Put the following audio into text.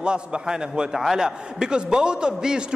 Allah subhanahu wa ta'ala. Because both of these two